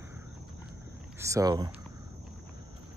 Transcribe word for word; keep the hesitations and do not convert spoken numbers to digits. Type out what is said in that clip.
So.